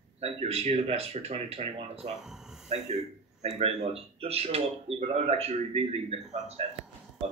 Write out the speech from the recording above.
Thank you. Wish you the best for 2021 as well. Thank you. Thank you very much. Just show up without actually revealing the content of